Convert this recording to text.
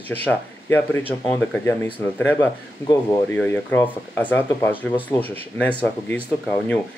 Ša. Ja pričam onda kad ja mislim da treba, govorio je Krofak, a zato pažljivo slušaš, ne svakog isto kao nju.